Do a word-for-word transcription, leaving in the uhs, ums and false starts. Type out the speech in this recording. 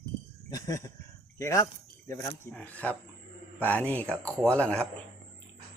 โอเคครับ เดี๋ยวไปทำกิน ครับ ปลานี่ก็คั่วแล้วนะครับ